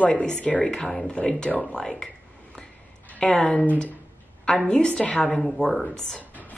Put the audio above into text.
Slightly scary kind that I don't like. And I'm used to having words.